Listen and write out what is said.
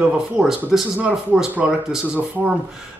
Of a forest, but this is not a forest product. This is a farm.